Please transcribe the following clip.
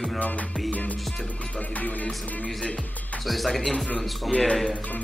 Moving around with the beat and just typical stuff you do when you listen to music. So it's like an influence from